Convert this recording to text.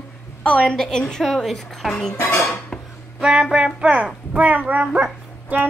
Oh, and the intro is coming soon. Bam, bam, bam, bam, bam, bam.